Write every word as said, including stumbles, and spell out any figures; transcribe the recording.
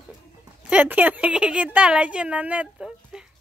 Se tiene que quitar la china, neto.